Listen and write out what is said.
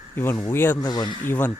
இவன் உயர்ந்தவன், இவன்.